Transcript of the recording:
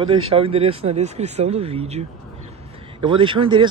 Vou deixar o endereço na descrição do vídeo. Eu vou deixar o endereço.